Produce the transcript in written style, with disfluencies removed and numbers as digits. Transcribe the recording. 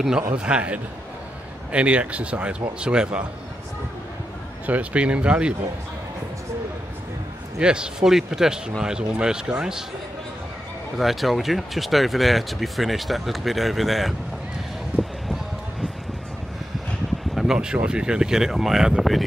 Not have had any exercise whatsoever. So it's been invaluable. Yes, fully pedestrianised almost, guys. As I told you, just over there to be finished, that little bit over there. I'm not sure if you're going to get it on my other video.